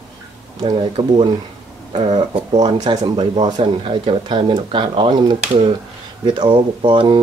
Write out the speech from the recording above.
ហ្នឹងហើយក្បួនប្រព័ន្ធ48 V សិនហើយចាំថាមានឱកាសល្អខ្ញុំនឹងធ្វើវីដេអូប្រព័ន្ធ។